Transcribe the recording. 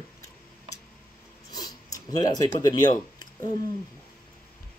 So yeah, so I put the meal.